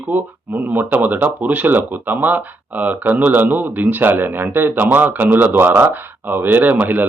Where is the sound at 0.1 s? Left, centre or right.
Right.